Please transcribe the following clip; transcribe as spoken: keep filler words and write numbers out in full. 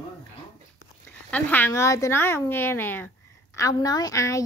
Anh Hằng ơi, tôi nói ông nghe nè. Ông nói ai.